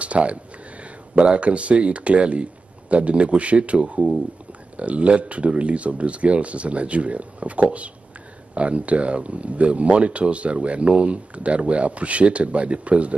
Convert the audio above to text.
Time. But I can say it clearly that the negotiator who led to the release of these girls is a Nigerian, of course. And the monitors that were known, that were appreciated by the president.